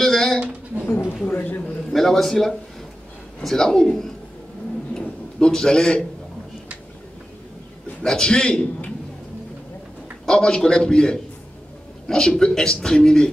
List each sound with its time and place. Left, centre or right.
0.0 s a sound: centre
0.8 s a sound: left
1.2 s speech: left
1.9 s a man's voice: centre
5.5 s a man's voice: centre
8.0 s a man's voice: centre
10.2 s a man's voice: centre